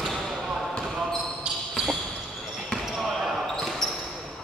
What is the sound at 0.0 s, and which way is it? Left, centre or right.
Basketball bounce, centre.